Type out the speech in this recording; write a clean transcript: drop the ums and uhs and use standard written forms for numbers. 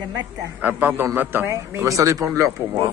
Le matin. Elle part dans le matin. Ouais, mais ça dépend de l'heure pour moi.